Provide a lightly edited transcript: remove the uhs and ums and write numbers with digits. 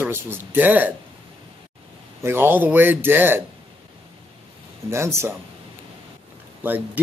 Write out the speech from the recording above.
Service was dead. Like all the way dead. And then some. Like.